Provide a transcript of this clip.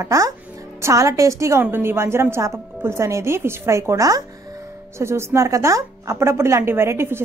చాలా టేస్టీగా ఉంటుంది ఈ వంజరం చేప పులుసు అనేది, ఫిష్ ఫ్రై కూడా. సో చూస్తున్నారు కదా, అప్పుడప్పుడు ఇలాంటి వెరైటీ ఫిషెస్.